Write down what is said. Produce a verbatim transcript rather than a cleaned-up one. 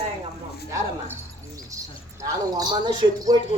எங்க அம்மா. யாரம்மா? நானும் உங்க அம்மா தான் செத்து போயிட்டு.